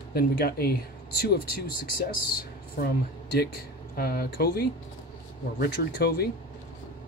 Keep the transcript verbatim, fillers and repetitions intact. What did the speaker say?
Then we got a two of two success from Dick uh, Covey, or Richard Covey.